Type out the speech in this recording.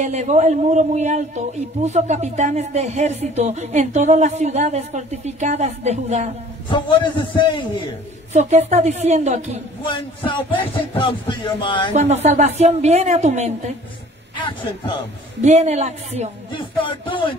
Elevó el muro muy alto y puso capitanes de ejército en todas las ciudades fortificadas de Judá. So what is it saying here? So, ¿qué está diciendo aquí? When salvation comes to your mind, Cuando salvación viene a tu mente, action comes. Viene la acción. You start doing